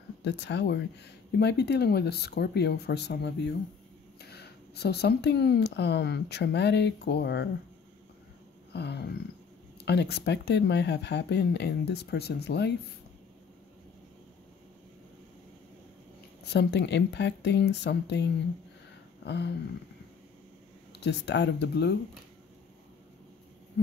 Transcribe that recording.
The Tower. You might be dealing with a Scorpio for some of you. So something traumatic or unexpected might have happened in this person's life. Something impacting, something just out of the blue.